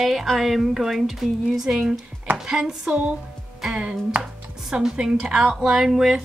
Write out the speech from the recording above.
I am going to be using a pencil and something to outline with.